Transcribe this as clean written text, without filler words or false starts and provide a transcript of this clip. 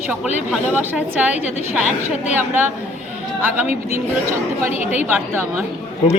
সকলের ভালোবাসা চাই যাতে একসাথে আমরা আগামী দিনগুলো চলতে পারি, এটাই বার্তা আমার।